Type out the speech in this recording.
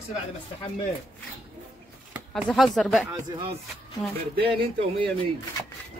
بعد ما استحمى. عايز اهزر بقى. عايز يهزر. بردان انت ومية مية.